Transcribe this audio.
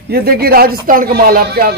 ये देखिए राजस्थान का माल, आप क्या।